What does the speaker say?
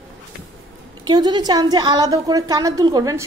কেউ যদি চান যে আলাদা করে কানের দুল করবেন,